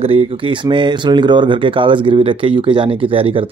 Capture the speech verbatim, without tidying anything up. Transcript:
रही है, क्योंकि इसमें सुनील ग्रोवर घर के कागज गिरवी रखे यूके जाने की तैयारी करता।